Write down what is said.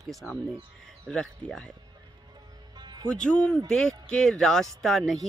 के सामने रख दिया है। हुजूम देख के रास्ता नहीं।